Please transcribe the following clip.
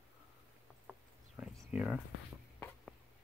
It's right here.